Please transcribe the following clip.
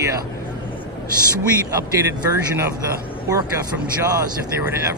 A sweet updated version of the Orca from Jaws if they were to ever.